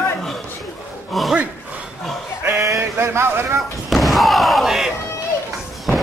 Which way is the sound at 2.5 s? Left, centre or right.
Right.